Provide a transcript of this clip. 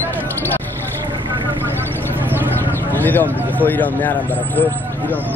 ایران بگی خب ایران میارم برات. خب ایران.